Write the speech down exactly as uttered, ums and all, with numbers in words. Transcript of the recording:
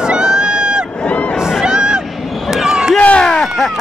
Yeah!